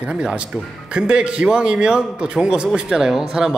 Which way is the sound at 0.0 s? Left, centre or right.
Centre.